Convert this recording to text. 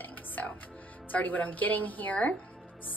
So it's already what I'm getting here.